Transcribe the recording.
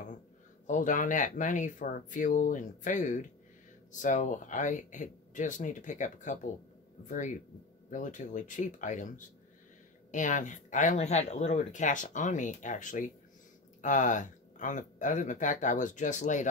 Hold on that money for fuel and food. So I just need to pick up a couple very relatively cheap items. And I only had a little bit of cash on me, actually. Other than the fact I was just laid